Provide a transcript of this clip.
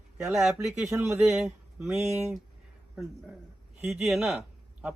याला ॲप्लिकेशनमध्ये मी ही जी आहे ना.